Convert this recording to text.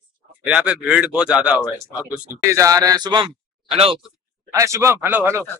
यहाँ पे भीड़ बहुत ज्यादा हुआ है और कुछ नहीं। जा रहे हैं शुभम, हेलो, अरे शुभम, हेलो हेलो।